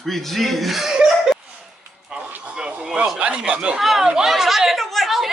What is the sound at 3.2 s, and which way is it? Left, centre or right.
Speech, centre.